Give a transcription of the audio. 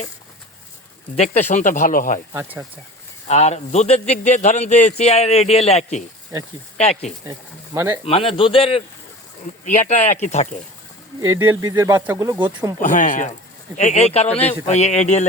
দেখতে শুনতে ভালো হয়। আচ্ছা আচ্ছা। আর দুধের দিক দিয়ে ধরেন যে চেয়ার এডিএল একই। একই। একই। একই। মানে মানে দুধের ইয়াটা একই থাকে। এডিএল বীজের বাচ্চাগুলো গোদ সম্পূর্ণ বেশি হয়। একটু গোদটা এই কারণে ওই বেশি থাকে। এডিএল।